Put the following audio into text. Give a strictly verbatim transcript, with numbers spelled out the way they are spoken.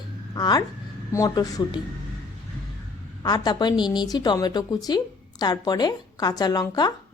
আর মটরশুঁটি। আর তারপরে নিয়ে নিয়েছি টমেটো কুচি, তারপরে কাঁচা লঙ্কা।